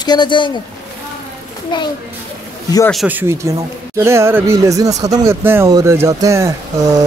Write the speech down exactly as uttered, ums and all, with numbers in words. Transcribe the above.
कहना चाहेंगे? नहीं। You are so sweet you know. चले यार, अभी लेजीनेस ख़त्म करते हैं और जाते हैं।